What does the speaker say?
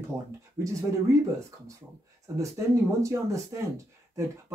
Important, which is where the rebirth comes from. It's understanding, once you understand that.